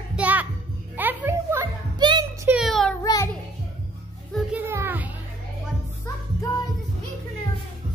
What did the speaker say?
That everyone's been to already. Look at that. What's up, guys? It's me, Cornelius.